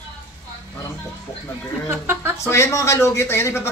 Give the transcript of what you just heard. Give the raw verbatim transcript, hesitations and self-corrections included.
Parang pukpok na girl. So ayan mga kalugit, ayan ipapakita.